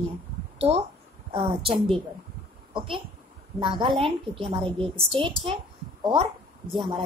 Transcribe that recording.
है तो चंडीगढ़। ओके, नागालैंड क्योंकि हमारा ये एक स्टेट है और ये हमारा।